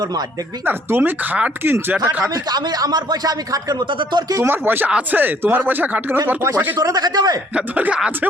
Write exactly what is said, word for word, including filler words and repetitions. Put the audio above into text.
তোর মাছ দেখবি। না, তুমি খাট কিনছো একটা খাট। খাট আমি আমি আমার পয়সা আমি খাট কিনবো, তাতে তোর কি? তোমার পয়সা আছে, তোমার পয়সা খাট কেন? তোমার পয়সা কি তোরে দেখাতে হবে? না, তোমার কি আছে?